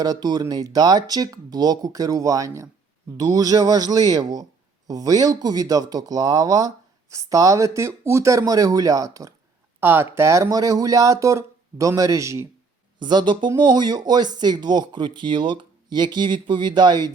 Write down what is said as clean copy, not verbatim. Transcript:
Температурний датчик блоку керування. Дуже важливо вилку від автоклава вставити у терморегулятор, а терморегулятор до мережі. За допомогою ось цих двох крутілок, які відповідають